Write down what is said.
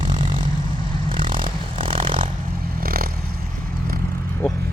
โอ้